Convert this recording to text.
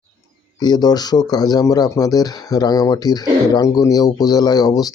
প্রিয় দর্শক, আজ আমরা আপনাদের রাঙামাটির রাঙ্গুনিয়া উপজেলায় অবস্থিত।